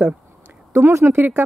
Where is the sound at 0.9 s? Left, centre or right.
Right.